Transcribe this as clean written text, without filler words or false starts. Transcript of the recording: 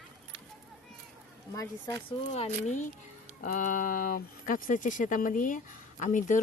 माझी सासू आणि मी कापसाच्या शेतामध्ये आम्ही दर.